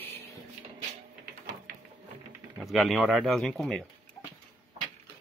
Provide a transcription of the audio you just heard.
As galinhas, horário delas vêm comer.